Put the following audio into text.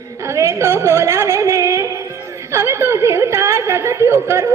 હવે તો બોલાવે ને, હવે તો જીવતા જગત્યું કરવું.